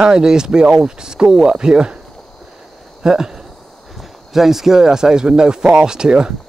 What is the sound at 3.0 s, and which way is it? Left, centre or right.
Speech, centre.